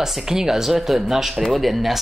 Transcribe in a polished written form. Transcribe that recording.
Se knjiga zove, to je naš prijevod je.